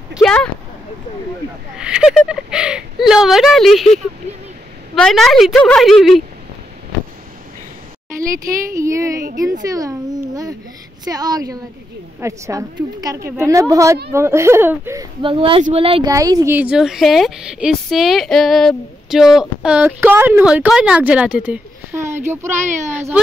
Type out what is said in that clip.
क्या? लो बना ली, बना ली तुम्हारी भी। पहले थे ये, इनसे से आग जलाते थे। अच्छा, अब चुप करके। तुमने बहुत बकवास बोला है। गाइस, ये जो है इससे जो कौन आग जलाते थे? हाँ, जो पुराने।